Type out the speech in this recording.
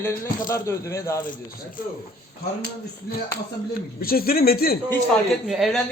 Evlenene kadar da ödemeye devam ediyorsun. Karının üstüne yapmasan bile mi? Bir şey söyleyeyim Metin. Hiç fark etmiyor. Evlendik.